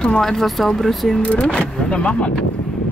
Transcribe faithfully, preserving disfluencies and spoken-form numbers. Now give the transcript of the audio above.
Schon mal etwas Sauberes sehen würde. Ja, dann mach mal.